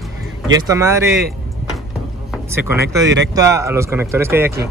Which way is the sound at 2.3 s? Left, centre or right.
Centre.